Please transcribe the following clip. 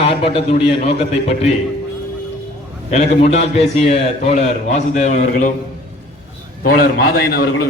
ஆர்ப்பாட்டத்தினுடைய நோக்கத்தை பற்றி எனக்கு முன்னால் பேசிய தோழர் வாசுதேவன் அவர்களும் தோழர் மாதையன் அவர்களும்.